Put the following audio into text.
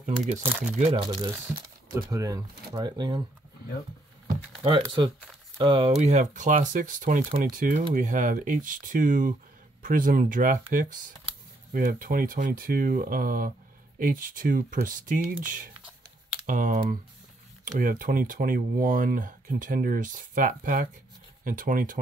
And we get something good out of this to put in, right, Liam? Yep. All right, so we have Classics 2022. We have H2 Prizm Draft Picks. We have 2022 H2 Prestige. We have 2021 Contenders Fat Pack and 2020.